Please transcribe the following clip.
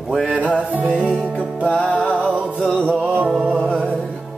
When I think about the Lord.